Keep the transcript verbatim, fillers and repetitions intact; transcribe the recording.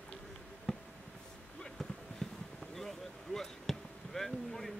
Uno, due, tre.